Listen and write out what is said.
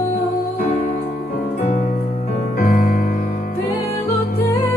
Pelo teu